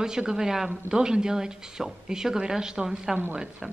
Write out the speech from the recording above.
Короче говоря, должен делать все. Еще говорят, что он сам моется.